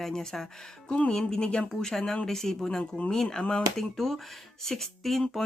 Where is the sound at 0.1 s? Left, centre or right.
Centre.